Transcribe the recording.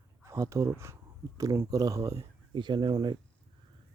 পাথর উত্তোলন করা হয়। এখানে অনেক।